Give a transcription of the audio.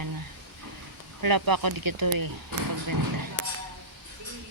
Wala pa ako dito eh. Pagbenta.